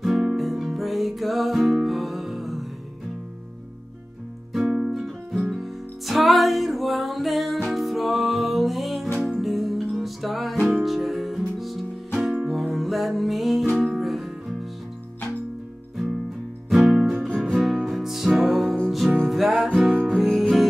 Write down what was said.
And break apart. Tight wound enthralling news digest won't let me rest. I told you that we